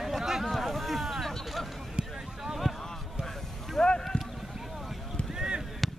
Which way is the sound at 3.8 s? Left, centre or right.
Centre.